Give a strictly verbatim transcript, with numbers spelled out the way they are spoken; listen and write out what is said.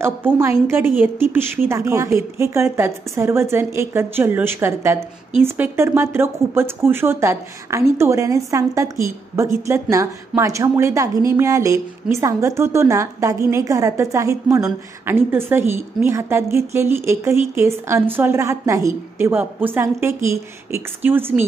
अप्पू माईंकडे येत ती पिशवी दाखवतात हे कळताच सर्वजण एकच जल्लोष करतात. इन्स्पेक्टर मात्र खूपच खुश होतात आणि तोऱ्याने सांगतात की बघितलं ना, माझ्यामुळे दागिने मिळाले, मी सांगत होतो ना दागिने घरातच आहेत म्हणून, आणि तसंही मी हातात घेतलेली एकही केस अनसॉल्व राहत नाही. तेव्हा अप्पू सांगते की एक्सक्यूज मी.